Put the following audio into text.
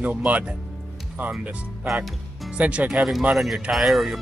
No mud on this pack. Essentially like having mud on your tire or your